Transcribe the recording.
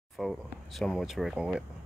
Show them what you're working with.